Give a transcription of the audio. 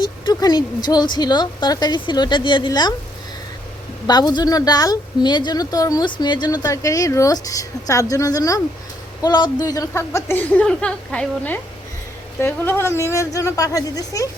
একটুখানি ঝোল ছিল, তরকারি ছিল, ওটা দিয়ে দিলাম। বাবুর জন্য ডাল, মেয়ের জন্য তরমুজ, মেয়ের জন্য তরকারি, রোস্ট চারজনের জন্য, পোলাও দুইজন খাক বা তিনজন খাক খাইব না। তো এগুলো হলো মিমের জন্য পাঠা দিতেছি।